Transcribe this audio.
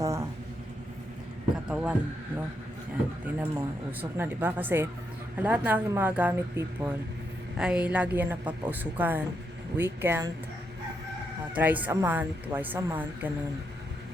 Katawan, no? Yan, tingnan mo, usok na, di ba? Kasi lahat ng aking mga gamit, people, ay lagi yan napapausukan. Weekend, thrice a month, twice a month, ganun.